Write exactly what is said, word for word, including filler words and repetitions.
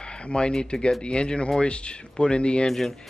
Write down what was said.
I might need to get the engine hoist, put in the engine.